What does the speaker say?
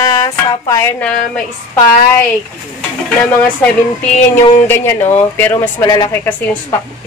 Sapphire na may spike na mga 17, yung ganyan, oh. Pero mas malalaki kasi yung